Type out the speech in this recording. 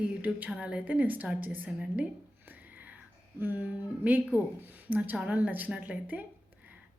YouTube channel అయితే నేను start చేశానండి. మీకు నా ఛానల్ నచ్చినట్లయితే.